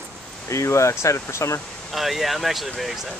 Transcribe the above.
Are you excited for summer? Yeah, I'm actually very excited.